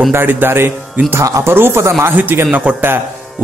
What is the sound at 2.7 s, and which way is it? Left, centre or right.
Speech, right.